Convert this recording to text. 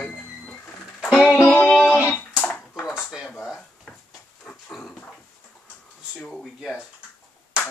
Put on standby. Let's see what we get.